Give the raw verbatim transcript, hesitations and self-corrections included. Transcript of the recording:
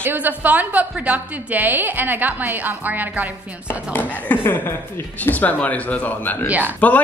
It was a fun but productive day, and I got my um, Ariana Grande perfume, so that's all that matters. She spent money, so that's all that matters. Yeah. But like